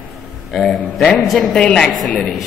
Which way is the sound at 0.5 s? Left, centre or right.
Centre.